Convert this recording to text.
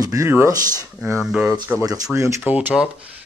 Beautyrest, and it's got like a 3-inch pillow top.